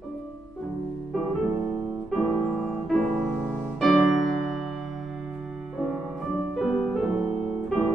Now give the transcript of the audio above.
(no speech)